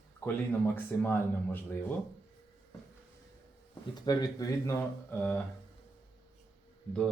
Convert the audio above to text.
Коліно максимально можливо. І тепер, відповідно, до